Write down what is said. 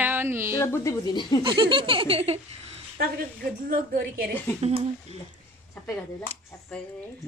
नि। त्यो त बुद्धि बुद्धि। तपाईँको लोकदोहोरी के अरे? ल, सबै गरिदिउ ल, सबै।